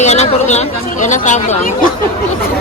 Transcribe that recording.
என்ன கொடுக்கலாம், என்ன சாப்பிடுவாங்க?